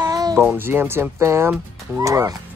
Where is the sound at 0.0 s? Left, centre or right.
Centre.